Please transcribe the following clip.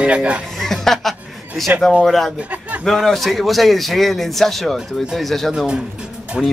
Y ya estamos grandes. No, vos sabés que llegué del ensayo, estuve ensayando un